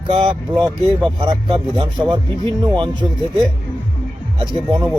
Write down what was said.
ব্লকের বা ফারাক্কা বিধানসভার বিভিন্ন অঞ্চল থেকে আজকে বনভোজন।